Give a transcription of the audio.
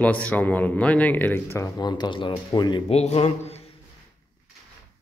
Plastik ramlari naynang, elektromontajlari polni bo'lgan.